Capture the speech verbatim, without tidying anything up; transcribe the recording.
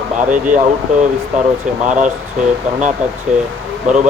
બારે જે આઉટ વિસ્તારો છે, મહારાષ્ટ્ર છે, કર્ણાટક છે, બરોબર.